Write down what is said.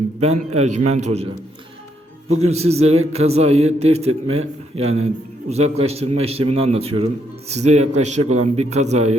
Ben Ercüment Hoca. Bugün sizlere kazayı defetme, yani uzaklaştırma işlemini anlatıyorum. Size yaklaşacak olan bir kazayı